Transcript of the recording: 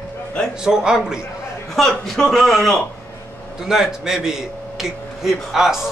Eh? So angry. No. Tonight maybe kick him ass.